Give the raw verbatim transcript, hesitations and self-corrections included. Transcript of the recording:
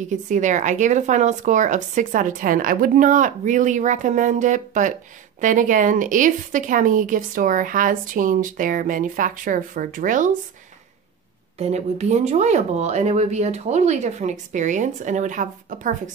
You can see there, I gave it a final score of six out of ten. I would not really recommend it, but then again, if the Kamii gift store has changed their manufacturer for drills, then it would be enjoyable and it would be a totally different experience and it would have a perfect